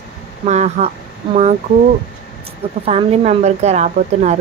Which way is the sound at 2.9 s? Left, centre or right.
Right.